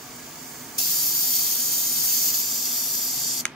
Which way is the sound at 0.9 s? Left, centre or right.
Centre.